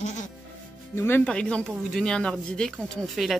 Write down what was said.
Nous-mêmes, par exemple, pour vous donner un ordre d'idée, quand on fait la